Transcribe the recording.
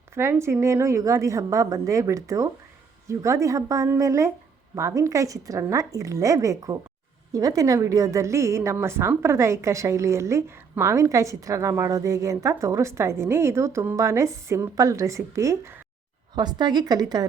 Friends, ಇನ್ನೇನು ಯುಗಾದಿ ಹಬ್ಬ ಬಂದೇ ಬಿಡ್ತು. ಯುಗಾದಿ ಹಬ್ಬ ಅಂದಮೇಲೆ ಮಾವಿನಕಾಯಿ ಚಿತ್ರಾನ್ನ ಇರಲೇಬೇಕು. ಇವತ್ತಿನ ವಿಡಿಯೋದಲ್ಲಿ ನಮ್ಮ ಸಾಂಪ್ರದಾಯಿಕ ಶೈಲಿಯಲ್ಲಿ ಮಾವಿನಕಾಯಿ ಚಿತ್ರಾನ್ನ ಮಾಡೋದು ಹೇಗೆ ಅಂತ ತೋರಿಸ್ತಾ ಇದ್ದೀನಿ. ಇದು ತುಂಬಾ ಸಿಂಪಲ್ ರೆಸಿಪಿ. ಹೊಸದಾಗಿ ಕಲಿತಾ.